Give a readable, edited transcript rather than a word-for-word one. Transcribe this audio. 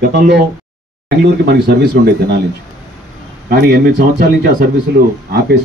గతంలో బెంగళూరుకి మనకి సర్వీసులు ఉండేవి తెనాలి నుంచి, కానీ 8 సంవత్సరాల నుంచి ఆ సర్వీసులు ఆపేసి.